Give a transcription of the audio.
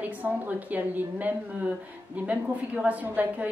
Alexandre qui a les mêmes configurations d'accueil.